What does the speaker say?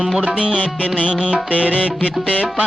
मुड़दी ऐ कि नेईं, तेरे गिट्टे।